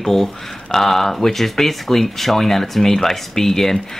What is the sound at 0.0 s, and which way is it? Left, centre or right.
Speech, centre.